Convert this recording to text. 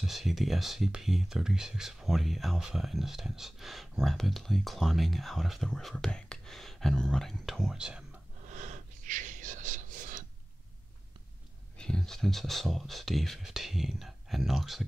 To see the SCP-3640 Alpha instance rapidly climbing out of the riverbank and running towards him. Jesus. The instance assaults D15 and knocks the